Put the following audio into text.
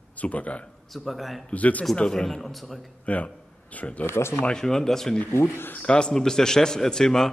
Supergeil. Supergeil. Bis Du sitzt gut da drin. nach Finnland und zurück. Ja, schön. Das mache ich hören, das finde ich gut. Carsten, du bist der Chef, erzähl mal.